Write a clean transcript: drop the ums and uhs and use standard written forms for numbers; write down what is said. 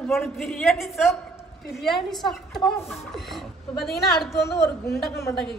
போன பிரியாணி சாப்பிட்டோம். இப்போ பார்த்தீங்கன்னா அடுத்து வந்து ஒரு குண்டக்க மண்டக்க.